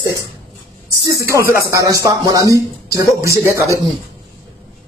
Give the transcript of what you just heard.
Si ce qu'on veut là, ça ne t'arrange pas, mon ami, tu n'es pas obligé d'être avec nous.